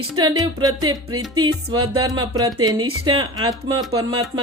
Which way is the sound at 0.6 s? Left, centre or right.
Centre.